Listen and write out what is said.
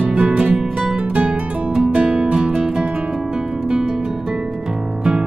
(no speech)